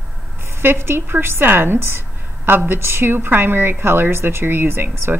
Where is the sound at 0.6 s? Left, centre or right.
Right.